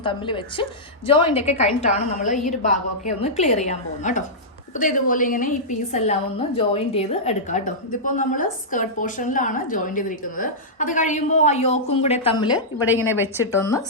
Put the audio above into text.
തമ്മിൽ വെച്ച് ജോയിന്റ് ഒക്കെ കഴിഞ്ഞിട്ടാണ് നമ്മൾ ഈ ഒരു ഭാഗമൊക്കെ ഒന്ന് ക്ലിയർ ചെയ്യാൻ പോകുന്നത് കേട്ടോ. ഇപ്പോൾ ഇതുപോലെ ഇങ്ങനെ ഈ പീസ് എല്ലാം ഒന്ന് ജോയിന്റ് ചെയ്ത് എടുക്കാം കേട്ടോ. ഇതിപ്പോൾ നമ്മൾ സ്കേർട്ട് പോർഷനിലാണ് ജോയിന്റ് ചെയ്തിരിക്കുന്നത്. അത് കഴിയുമ്പോൾ ആ യോക്കും കൂടെ തമ്മിൽ ഇവിടെ ഇങ്ങനെ വെച്ചിട്ടൊന്ന്